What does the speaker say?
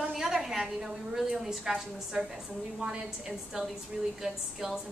On the other hand, you know, we were really only scratching the surface, and we wanted to instill these really good skills and